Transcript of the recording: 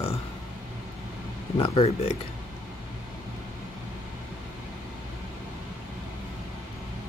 Not very big.